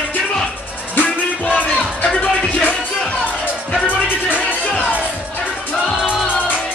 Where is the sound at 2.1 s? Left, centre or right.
Left.